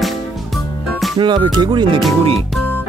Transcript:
일로 와봐. 개구리 있네, 개구리.